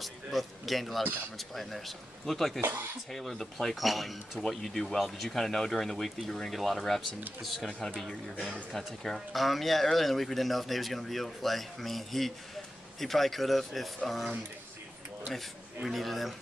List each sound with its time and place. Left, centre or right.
0.0 s speech: centre
2.6 s speech: right
3.1 s speech: centre
3.7 s speech: centre
8.7 s speech: centre
15.3 s speech: centre